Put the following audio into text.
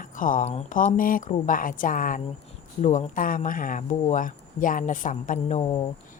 ของพ่อแม่ครูบาอาจารย์ หลวงตามหาบัว ญาณสัมปันโน